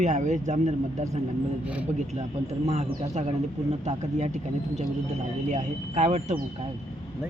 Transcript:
यावेळेस जामनेर मतदारसंघांमध्ये जर बघितलं आपण तर महाविकास आघाडीने पूर्ण ताकद या ठिकाणी तुमच्या विरुद्ध लावलेली आहे. काय वाटतं भाऊ, काय? नाही.